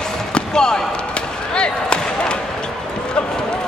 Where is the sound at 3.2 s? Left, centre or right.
Left.